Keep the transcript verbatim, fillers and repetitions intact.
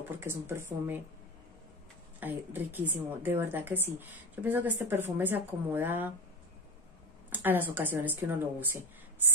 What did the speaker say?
Porque es un perfume, ay, riquísimo, de verdad que sí. Yo pienso que este perfume se acomoda a las ocasiones que uno lo use.